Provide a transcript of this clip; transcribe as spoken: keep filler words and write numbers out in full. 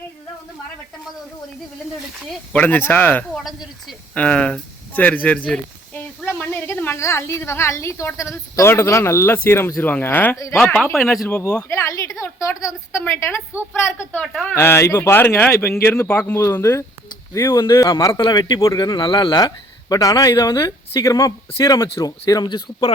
இதுதான் வந்து மரம் வெட்டும் போது வந்து ஒரு இது விழுந்துடுச்சு. உடஞ்சிச்சா? உடஞ்சிருச்சு. ஆ, சரி சரி சரி. இது ஃபுல்லா மண் இருக்கு. இந்த மண்ணெல்லாம் அள்ளிடுவாங்க. அள்ளி தோட்டத்துல வந்து சுத்தம். தோட்டத்தெல்லாம் நல்லா சீரமைச்சிருவாங்க. வா பாப்பா, என்னாச்சுன்னு பாப்போம். இதெல்லாம் அள்ளிட்டு ஒரு தோட்டத்தை வந்து சுத்தம் பண்ணிட்டாங்கன்னா சூப்பரா இருக்கு தோட்டம். இப்போ பாருங்க, இப்போ இங்கேருந்து பார்க்கும்போது வந்து வியூ வந்து ஆ, மரத்தெல்லாம் வெட்டி போட்டிருக்கிறது நல்லா இல்லை. பட் ஆனால் இதை வந்து சீக்கிரமாக சீரமைச்சிருவோம். சீரமைச்சு சூப்பராக.